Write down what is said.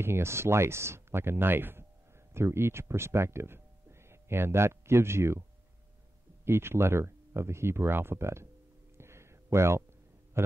Making a slice, like a knife, through each perspective. And that gives you each letter of the Hebrew alphabet. Well,